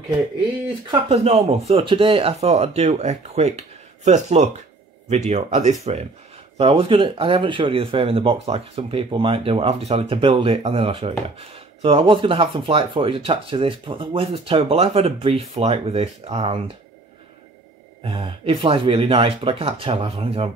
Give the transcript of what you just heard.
UK is crap as normal. So today I thought I'd do a quick first look video at this frame. So I haven't showed you the frame in the box like some people might do. I've decided to build it and then I'll show you. So I was going to have some flight footage attached to this, but the weather's terrible. I've had a brief flight with this and it flies really nice, but I can't tell. I've only